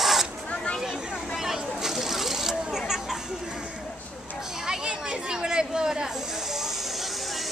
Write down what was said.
I get dizzy when I blow it up.